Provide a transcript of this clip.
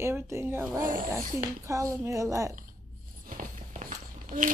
Everything all right? I see you calling me a lot.